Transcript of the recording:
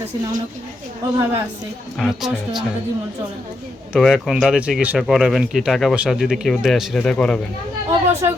না, অনেক অভাবে আছে, অনেক কষ্ট আমাদের জীবন চলে। তো এখন দাদি চিকিৎসা করাবেন কি টাকা পয়সা যদি কেউ দেয় সেটা করাবেন? অবশ্যই।